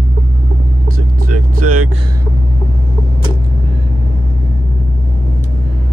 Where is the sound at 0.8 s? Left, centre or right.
Right.